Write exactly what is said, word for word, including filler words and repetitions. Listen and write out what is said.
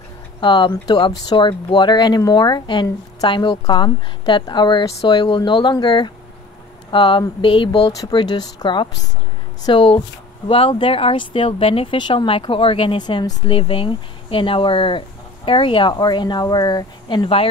um, to absorb water anymore, and time will come that our soil will no longer um, be able to produce crops. So while there are still beneficial microorganisms living in our area or in our environment,